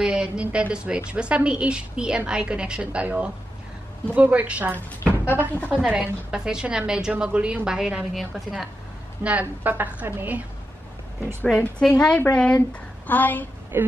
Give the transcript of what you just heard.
With Nintendo Switch. Basta may HDMI connection kayo, mag-work siya. Papakita ko na rin. Pasensya na, medyo magulo yung bahay namin ngayon kasi nga nagpapak kami. There's Brent. Say hi, Brent! Hi.